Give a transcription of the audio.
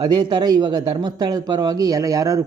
ಅದೇ ಥರ ಇವಾಗ ಧರ್ಮಸ್ಥಳದ ಪರವಾಗಿ ಎಲ್ಲ ಯಾರು.